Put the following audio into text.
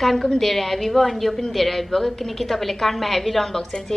कानको पनि धेरै हेभी भयो अनि यो पनि धेरै हेभी भयो, किनकि तपाईँले कानमा हेभी लाउनु भएको छ भने चाहिँ।